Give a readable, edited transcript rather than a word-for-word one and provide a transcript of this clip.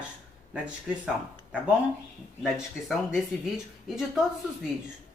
Na descrição, tá bom? Na descrição desse vídeo e de todos os vídeos.